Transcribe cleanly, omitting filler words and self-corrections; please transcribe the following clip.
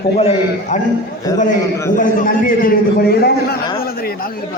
உங்களுக்கு நன்றியை தெரிவித்துக் கொள்கிறோம்.